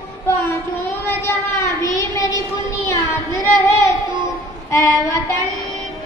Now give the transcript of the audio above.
पहुँचूँ मैं जहाँ भी मेरी बुनियाद रहे तू। ऐ वतन।